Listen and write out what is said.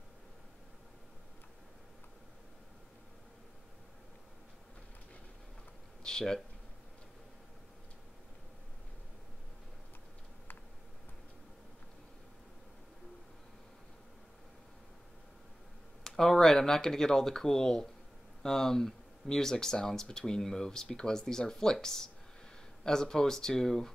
Shit. Alright, I'm not going to get all the cool music sounds between moves because these are flicks, as opposed to